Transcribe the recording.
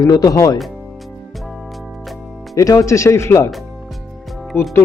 পরিণত হয়। এটা হচ্ছে সেই ফ্ল্যাগ। উত্তর।